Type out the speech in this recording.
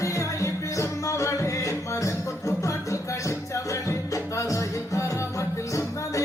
പിറന്നവളെ, മരം കൊട്ടുപാട്ടിൽ കളിച്ചവളെ, തറയിൽ തറവാട്ടിൽ വന്ന.